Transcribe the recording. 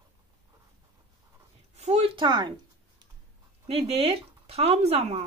Full time nedir? Tam zamanlı.